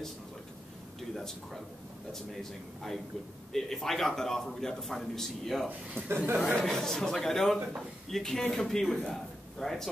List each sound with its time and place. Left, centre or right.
1.1 s a man's voice: centre
3.5 s a man's voice: centre
6.0 s speech: right
6.3 s a man's voice: centre